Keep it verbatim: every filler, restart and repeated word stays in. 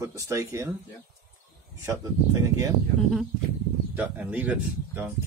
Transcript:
Put the stake in. Yeah. Shut the thing again. Mm-hmm. Do- And leave it. Don't.